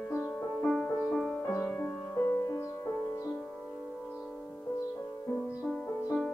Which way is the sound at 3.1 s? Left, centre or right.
Left.